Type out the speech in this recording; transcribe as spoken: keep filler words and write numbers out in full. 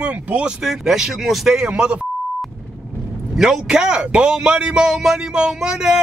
In Boston, that shit gonna stay in mother. No cap. More money, more money, more money.